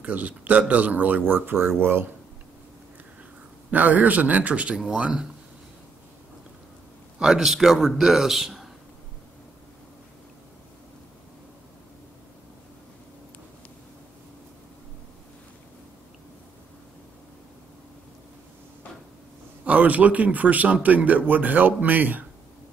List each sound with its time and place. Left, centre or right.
0.0 s a man's voice: right
3.7 s a man's voice: right
7.2 s a man's voice: centre
19.6 s a man's voice: right